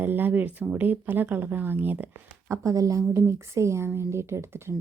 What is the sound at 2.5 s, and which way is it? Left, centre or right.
Speech, right.